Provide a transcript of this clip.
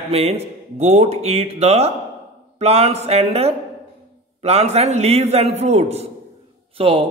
Means goat eat the plants and leaves and fruits. So